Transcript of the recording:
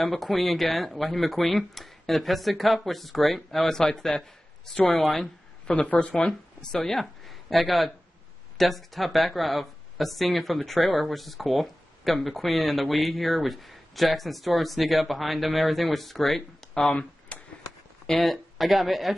McQueen again, Lightning McQueen, and the Piston Cup, which is great. I always liked that storyline from the first one. So yeah, I got a desktop background of a scene from the trailer, which is cool. Got McQueen in the lead here with Jackson Storm sneaking up behind him and everything, which is great. And I got